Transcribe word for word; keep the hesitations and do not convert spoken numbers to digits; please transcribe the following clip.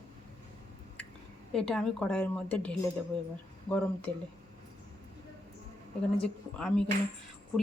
এটা আমি কড়াইয়ের মধ্যে ঢেলে দেবো এবার গরম তেলে। এখানে যে আমি এখানে কুড়ি।